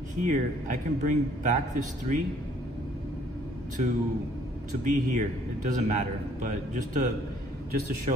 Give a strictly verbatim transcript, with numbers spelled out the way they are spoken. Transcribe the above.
Here, I can bring back this three to, to be here. It doesn't matter, but just to, just to show.